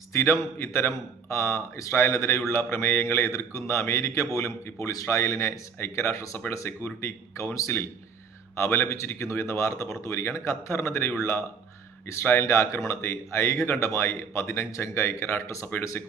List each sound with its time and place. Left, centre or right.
0.1 s speech: left